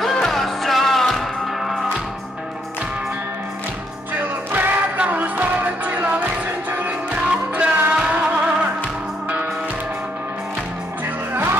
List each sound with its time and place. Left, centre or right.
0.0 s music: centre
4.1 s music: right
4.9 s music: right